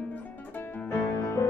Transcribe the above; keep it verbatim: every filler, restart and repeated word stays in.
(no speech)